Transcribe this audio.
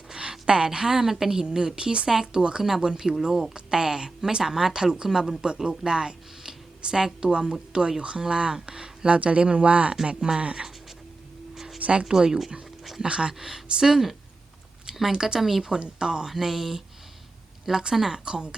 แต่ถ้ามันเป็นหินหนืดที่แทรกตัวขึ้นมาบนผิวโลก แต่ไม่สามารถทะลุขึ้นมาบนเปลือกโลกได้ แทรกตัวมุดตัวอยู่ข้างล่าง เราจะเรียกมันว่าแมกมาแทรกตัวอยู่นะคะ ซึ่งมันก็จะมีผลต่อในลักษณะของ